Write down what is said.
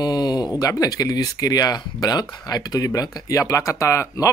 o gabinete, que ele disse que queria branca, aí pintou de branca. E a placa tá